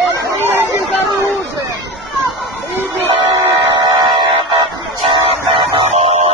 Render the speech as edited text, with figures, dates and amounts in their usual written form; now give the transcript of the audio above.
Без оружия!